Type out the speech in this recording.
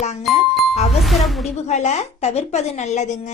அவசர முடிவுகளை தவிர்ப்பது நல்லதுங்க.